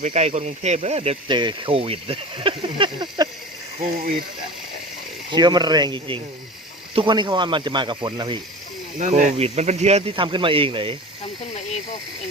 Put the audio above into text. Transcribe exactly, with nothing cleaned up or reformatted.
ไปใกล้คนกรุงเทพเด้อเดี๋ยวเจอโควิด โควิด เชื้อมันแรงจริงๆ ทุกวันนี้เขาว่ามันจะมากับฝนนะพี่ นั่นแหละ โควิด มันเป็นเชื้อที่ทำขึ้นมาเองเลย ทำขึ้นมาเองพวกไอ้